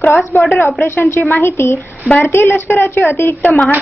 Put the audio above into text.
Cross border ऑपरेशनची माहिती भारतीय लष्कराचे अतिरिक्त.